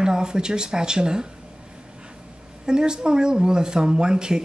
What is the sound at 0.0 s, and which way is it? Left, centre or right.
Speech, centre.